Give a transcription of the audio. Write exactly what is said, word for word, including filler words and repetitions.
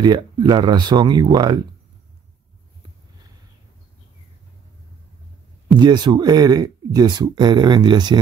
La razón igual Y sub R, Y sub R vendría siendo